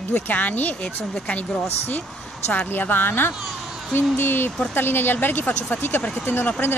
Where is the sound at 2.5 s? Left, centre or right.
Left.